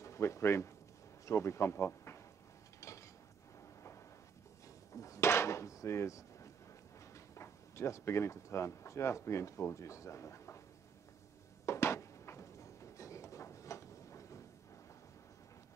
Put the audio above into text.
Whipped cream, strawberry compote. This, as you can see, is just beginning to turn, just beginning to pull the juices out there.